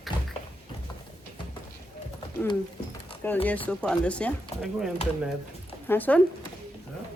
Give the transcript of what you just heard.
Skal jeg så på andre sida? Jeg går inte ned. Her sånn.